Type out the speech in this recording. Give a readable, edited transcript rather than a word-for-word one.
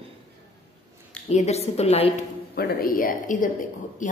इधर से तो लाइट पड़ रही है, इधर देखो।